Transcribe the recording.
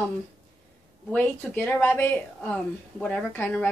way to get a rabbit, whatever kind of rabbit.